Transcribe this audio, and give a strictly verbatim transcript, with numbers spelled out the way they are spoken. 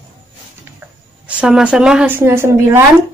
Sama-sama hasilnya sembilan.